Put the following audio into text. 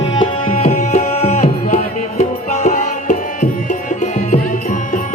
स्वामी कृपा.